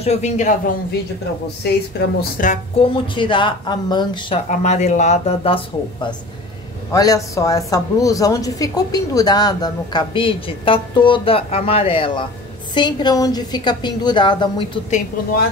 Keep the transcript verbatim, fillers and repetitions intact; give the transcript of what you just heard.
Hoje eu vim gravar um vídeo para vocês para mostrar como tirar a mancha amarelada das roupas. Olha só, essa blusa onde ficou pendurada no cabide tá toda amarela. Sempre onde fica pendurada muito tempo no